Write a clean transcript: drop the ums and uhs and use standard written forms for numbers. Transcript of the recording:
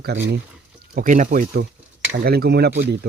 Karne. Okay na po ito. Tanggalin ko muna po dito.